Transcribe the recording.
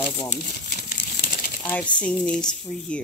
Love them. I've seen these for years.